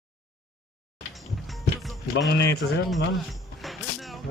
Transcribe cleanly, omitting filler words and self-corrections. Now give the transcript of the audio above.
Bango na ito, sir, ma'am.